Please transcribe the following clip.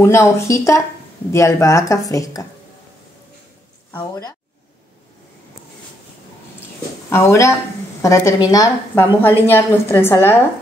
Una hojita de albahaca fresca. Ahora, para terminar, vamos a aliñar nuestra ensalada.